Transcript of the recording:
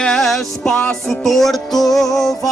Espaço torto.